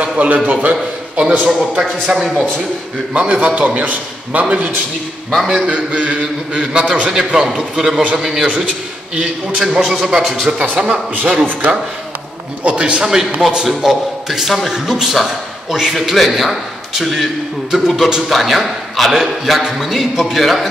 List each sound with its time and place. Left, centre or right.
0.0 s a sound: right
0.5 s a man's voice: right
5.7 s a man's voice: right; by 8.5 s centre
9.1 s a man's voice: centre
9.8 s a man's voice: centre
10.8 s a man's voice: centre
11.4 s speech: right
12.6 s a man's voice: right; by 20.6 s centre